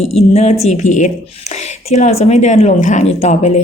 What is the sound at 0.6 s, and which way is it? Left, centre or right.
Speech, left.